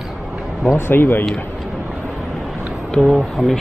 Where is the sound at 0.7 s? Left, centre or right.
Left.